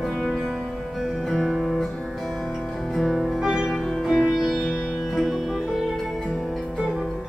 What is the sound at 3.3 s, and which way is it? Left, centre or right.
Music, centre.